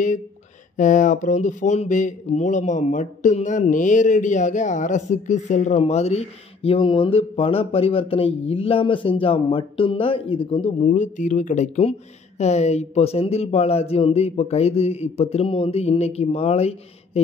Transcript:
அப்புறம் வந்து ஃபோன்பே மூலமாக மட்டும்தான் நேரடியாக அரசுக்கு செல்கிற மாதிரி இவங்க வந்து பண பரிவர்த்தனை இல்லாமல் செஞ்சால் மட்டும்தான் இதுக்கு வந்து முழு தீர்வு கிடைக்கும். இப்போ செந்தில் பாலாஜி வந்து இப்போ கைது, இப்போ திரும்ப வந்து இன்றைக்கி மாலை.